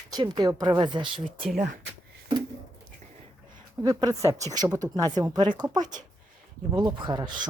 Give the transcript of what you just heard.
Чим ти його привезеш відтіля? Ви прицепчик, щоб тут на зиму перекопати, і було б хорошо.